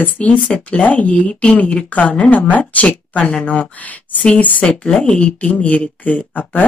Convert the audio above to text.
C செட்ல 18 இருக்கான்னு நம்ம செக் பண்ணணும். சி செட்ல 18 இருக்கு. அப்ப.